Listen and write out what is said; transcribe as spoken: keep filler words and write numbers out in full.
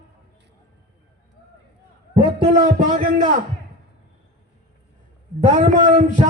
పొత్తులో భాగంగా ధర్మారం.